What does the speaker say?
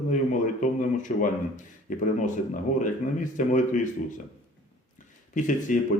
В молитовному чуванні і приносить на гору, як на місце молитви Ісуса. Після цієї